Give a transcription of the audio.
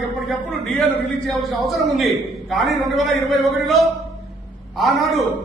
ఎప్పటికప్పుడు డిఏలు రిలీజ్ చేయాల్సిన అవసరం ఉంది. కానీ 2021లో ఆనాడు